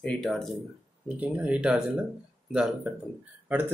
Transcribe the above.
8 ஆரிஜினில். ஓகேங்களா? 8 ஆரிஜினில் இந்த ஆர்க்கை கட் பண்ணு. அடுத்து.